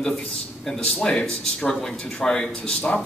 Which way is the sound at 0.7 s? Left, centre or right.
Centre.